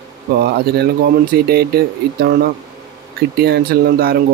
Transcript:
അപ്പോൾ അതിനെല്ലാം കോമ്പൻസേറ്റ് ആയിട്ട് ഇത്തവണ കിട്ടിയ ചാൻസെല്ലാം താരം.